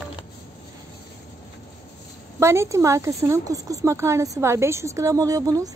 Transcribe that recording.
Banetti markasının kuskus makarnası var. 500 gram oluyor. Bunun